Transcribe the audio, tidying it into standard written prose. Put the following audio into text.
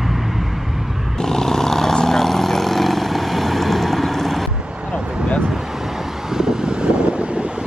I don't think that's gonna be.